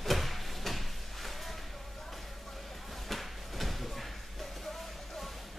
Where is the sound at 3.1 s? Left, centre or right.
Centre.